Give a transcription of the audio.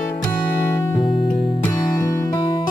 (no speech)